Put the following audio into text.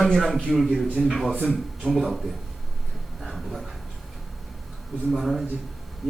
방향이랑 기울기를 잰 것은 전부 다 어때요? 전부 다 같죠. 무슨 말 하는지.